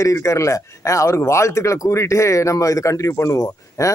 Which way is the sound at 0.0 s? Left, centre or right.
Left.